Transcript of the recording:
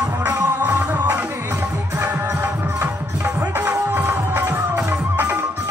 (no speech)